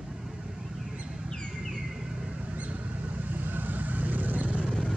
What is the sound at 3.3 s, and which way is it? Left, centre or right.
Vehicle, right.